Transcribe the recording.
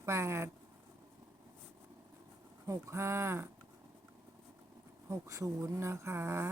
8 65 60นะคะ